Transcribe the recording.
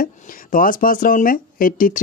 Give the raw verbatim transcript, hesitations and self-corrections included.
तो आज first round में तिरासी।